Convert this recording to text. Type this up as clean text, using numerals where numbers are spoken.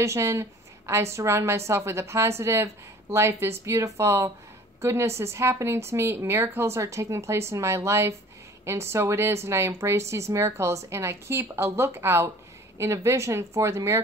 Vision. I surround myself with a positive. Life is beautiful. Goodness is happening to me. Miracles are taking place in my life. And so it is. And I embrace these miracles. And I keep a lookout in a vision for the miracles.